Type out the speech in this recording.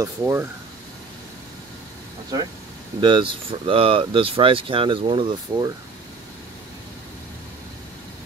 The four? I'm sorry? Does fries count as one of the four?